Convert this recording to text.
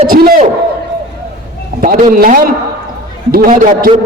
ছিল, তাদের নাম 2024।